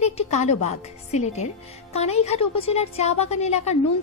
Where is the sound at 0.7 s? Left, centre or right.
Centre.